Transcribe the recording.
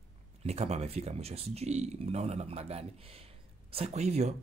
Ni kama amefika mwisho. Sijui mnaona namna gani. Sasa kwa hivyo.